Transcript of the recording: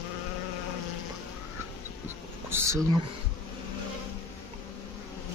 Вкусила.